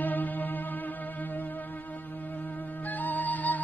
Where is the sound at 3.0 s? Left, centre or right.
Left.